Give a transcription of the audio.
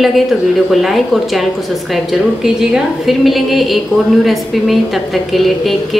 लगे तो वीडियो को लाइक और चैनल को सब्सक्राइब जरूर कीजिएगा। फिर मिलेंगे एक और न्यू रेसिपी में, तब तक के लिए टेक केयर।